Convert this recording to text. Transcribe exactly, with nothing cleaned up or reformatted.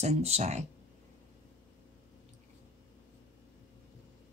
盛衰。